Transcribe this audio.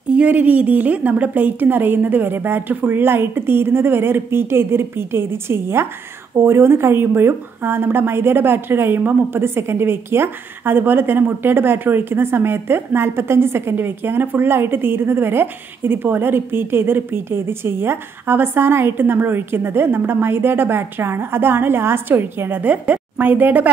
ഈ ഒരു രീതിയിൽ നമ്മുടെ പ്ലേറ്റ് നിറയുന്നത് വരെ, ബാറ്റർ ഫുള്ളായിട്ട് തീരുന്നത് വരെ റിപ്പീറ്റ് ചെയ്ത് റിപ്പീറ്റ് ചെയ്ത് ചെയ്യുക. ഓരോന്ന് കഴിയുമ്പോഴും നമ്മുടെ മൈദയുടെ ബാറ്റർ കഴിയുമ്പോൾ 30 സെക്കൻഡ് വെക്കുക. അതുപോലെ തന്നെ മുട്ടയുടെ ബാറ്റർ ഒഴിക്കുന്ന സമയത്ത് 45 സെക്കൻഡ് വെക്കുക. അങ്ങനെ ഫുള്ളായിട്ട് തീരുന്നത് വരെ ഇതുപോലെ റിപ്പീറ്റ് ചെയ്ത് റിപ്പീറ്റ് ചെയ്ത് ചെയ്യുക. അവസാനമായിട്ട് നമ്മൾ ഒഴിക്കുന്നത് നമ്മുടെ മൈദയുടെ ബാറ്ററാണ്. അതാണ് ലാസ്റ്റ് ഒഴിക്കേണ്ടത്. മൈദയുടെ